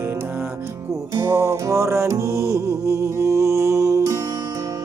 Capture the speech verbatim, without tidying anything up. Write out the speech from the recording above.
นากูธรณี